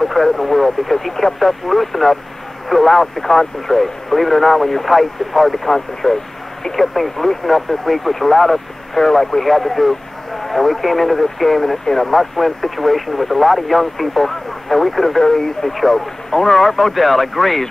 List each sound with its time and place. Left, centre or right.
0.0 s speech: centre
15.7 s speech: centre
16.3 s speech: centre
16.7 s speech: centre